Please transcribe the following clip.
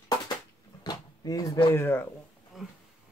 These bays are.